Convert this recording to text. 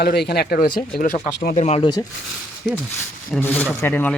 মালের এখানে একটা রয়েছে, এগুলো সব কাস্টমারদের মাল রয়েছে, ঠিক আছে? এগুলো সব প্যাডের মাল।